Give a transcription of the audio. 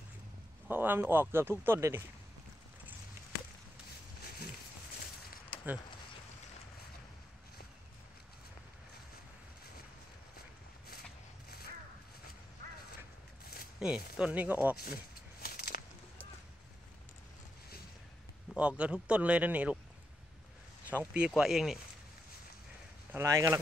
เพราะว่ามันออกเกือบทุกต้นเลยนี่ นี่ต้นนี้ก็ออกนี่ ออกเกือบทุกต้นเลยนะนี่ลูก 2 ปีกว่าเองนี่ ทลายกำลัง